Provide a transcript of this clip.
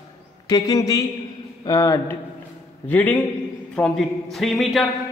Taking the reading from the 3 meter.